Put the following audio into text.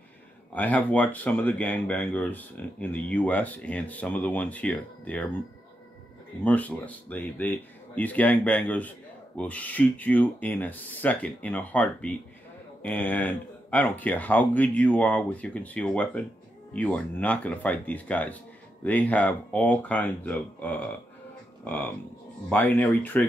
I have watched some of the gangbangers in the U.S. and some of the ones here. They're merciless. These gangbangers will shoot you in a second, in a heartbeat. And I don't care how good you are with your concealed weapon, you are not going to fight these guys. They have all kinds of binary triggers.